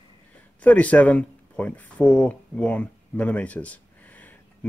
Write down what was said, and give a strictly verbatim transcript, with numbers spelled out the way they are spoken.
thirty-seven point four one millimeters.